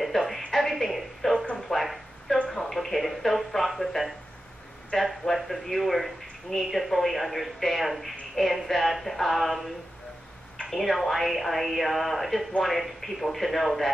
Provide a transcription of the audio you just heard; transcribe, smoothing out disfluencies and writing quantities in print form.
So everything is so complex, so complicated, so fraught with that. That's what the viewers need to fully understand, and that, you know, I just wanted people to know that.